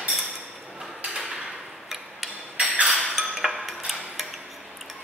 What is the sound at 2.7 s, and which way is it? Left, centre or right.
Clink, right.